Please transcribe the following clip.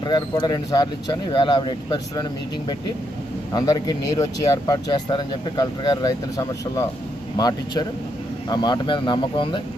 Collector గారు కూడా 2 సార్లు ఇచ్చాను. ఈవేళ ఆవిడ ఎట్టి పరిస్థితుల్లోనే మీటింగ్ పెట్టి అందరికీ నీరు వచ్చి ఏర్పాటు చేస్తారని చెప్పి కలెక్టర్ గారు రైతుల సమస్యల్లో మాట ఇచ్చారు. ఆ మాట మీద నమ్మకం ఉంది.